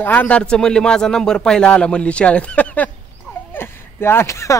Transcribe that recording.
अंधारचं म्हणले माझा नंबर पहिला आला म्हणली शाळेत. ते.